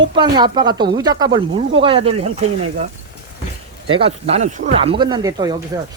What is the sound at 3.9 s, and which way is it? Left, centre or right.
Speech, centre.